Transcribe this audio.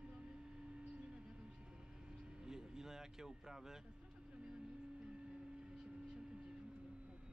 I na jakie uprawy. Katastrofa, która miała miejsce w 1979 roku.